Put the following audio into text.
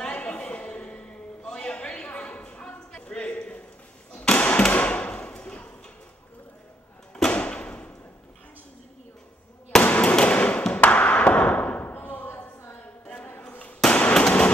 Not even. Oh yeah, really, really. Three. Good. And she's in heels. Yeah. Oh, that's a sign.